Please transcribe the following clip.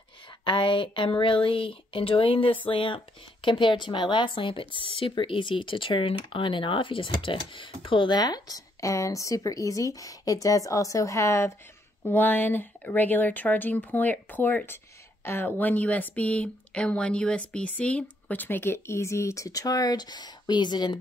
I am really enjoying this lamp compared to my last lamp. It's super easy to turn on and off. You just have to pull that, and super easy. It does also have one regular charging port, one USB, and one USB-C, which make it easy to charge. We use it in the